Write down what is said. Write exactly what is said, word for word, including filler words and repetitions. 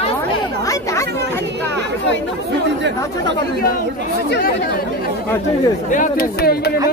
아니, 나한테 가니까. 아, 저기. 내가 됐어요, 이번에는.